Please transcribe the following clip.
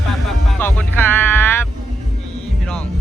ขอบคุณครับ นี่พี่น้อง